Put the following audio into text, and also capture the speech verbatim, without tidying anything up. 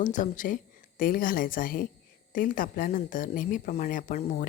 दोन चमचे तेल घालायचं आहे. तेल तापल्यानंतर नेहमीप्रमाणे आपण मोहरी.